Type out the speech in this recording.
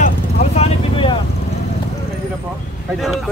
അവസാനിപ്പിക്കുകയാണ്.